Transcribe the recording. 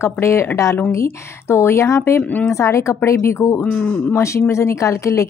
कपड़े डालूँगी। तो यहाँ पे सारे कपड़े भिगो मशीन में से निकाल के लेके।